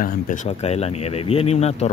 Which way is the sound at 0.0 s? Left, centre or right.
Left.